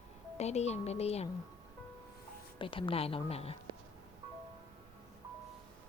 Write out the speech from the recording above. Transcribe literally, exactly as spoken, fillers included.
ได้หรือยังได้หรือยัง ไปทำนายแล้วนะ